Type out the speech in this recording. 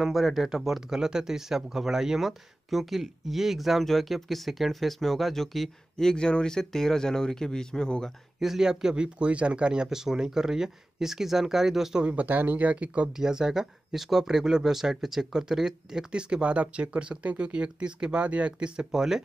Number या date of birth गलत है तो इससे आप घबराइए मत, क्योंकि ये एग्ज़ाम जो है कि आपकी सेकेंड फेज में होगा, जो कि 1 जनवरी से 13 जनवरी के बीच में होगा। इसलिए आपकी अभी कोई जानकारी यहाँ पे शो नहीं कर रही है। इसकी जानकारी दोस्तों अभी बताया नहीं गया कि कब दिया जाएगा। इसको आप रेगुलर वेबसाइट पे चेक करते रहिए। 31 के बाद आप चेक कर सकते हैं, क्योंकि 31 के बाद या 31 से पहले।